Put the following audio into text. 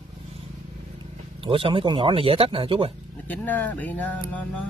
Ủa sao mấy con nhỏ này dễ tách nè chú ơi? Nó chín á, bị nó.